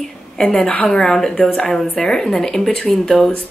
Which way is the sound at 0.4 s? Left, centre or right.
Centre.